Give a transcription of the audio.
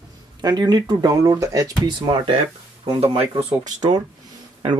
And you need to download the HP Smart app from the Microsoft Store. And